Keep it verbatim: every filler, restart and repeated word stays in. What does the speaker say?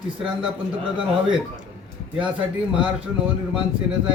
तिसऱ्यांदा पंतप्रधान व्हावेत यासाठी महाराष्ट्र नवनिर्माण सेनेचा.